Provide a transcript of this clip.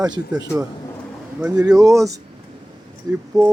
Бачите, що моніліоз і.